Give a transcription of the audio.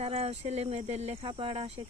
তারা ছেলে মেয়েদের লেখাপড়া।